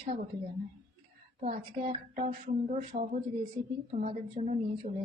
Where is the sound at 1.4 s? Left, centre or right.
Centre.